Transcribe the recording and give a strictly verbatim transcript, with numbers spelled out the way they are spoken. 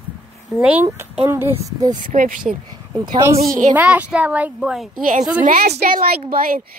Link in this description. And tell And me if smash that like button. Yeah, and So we can smash that like button.